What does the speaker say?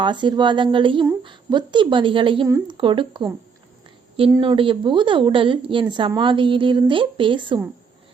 ஆசீர்வாதங்களையும் புத்திமதிகளையும் கொடுக்கும். என்னுடைய பூத உடல் என் சமாதியிலிருந்தே பேசும்.